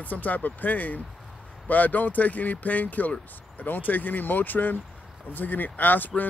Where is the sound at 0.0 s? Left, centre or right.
Left.